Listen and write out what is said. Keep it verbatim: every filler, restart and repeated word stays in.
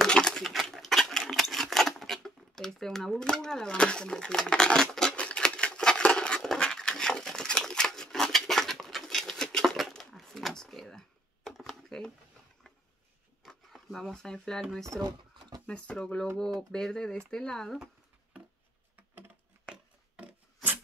Así. Esta es una burbuja, la vamos a convertir en plástico. Así nos queda. Okay. Vamos a inflar nuestro, nuestro globo verde de este lado.